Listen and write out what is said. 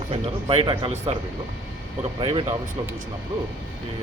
బయట కలుస్తారు వీళ్ళు. ఒక ప్రైవేట్ ఆఫీస్లో కూర్చున్నప్పుడు ఈ